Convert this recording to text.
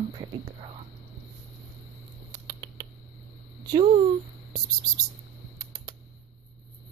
Pretty girl. Jewel. Psst, psst, psst, psst.